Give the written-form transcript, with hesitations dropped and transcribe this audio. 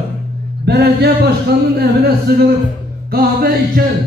Belediye başkanının evine sığınıp kahve içen.